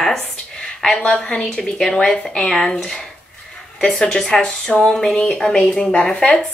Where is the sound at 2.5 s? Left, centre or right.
Centre; by 6.4 s left.